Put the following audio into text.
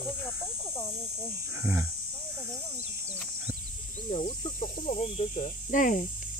거기가 벙커가 아니고. 근데 우측 조금만 보면 되지? 네.